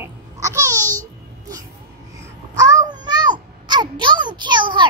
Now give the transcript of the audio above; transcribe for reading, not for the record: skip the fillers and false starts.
Okay. Oh no! Don't kill her.